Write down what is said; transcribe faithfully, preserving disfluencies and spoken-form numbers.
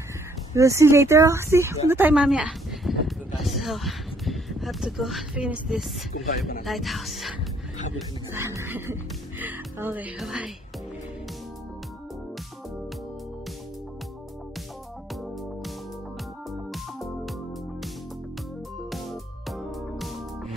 We'll see later. See, punta tayo mamaya. So, I have to go finish this lighthouse. Okay, bye-bye.